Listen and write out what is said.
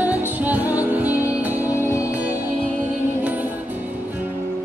着你。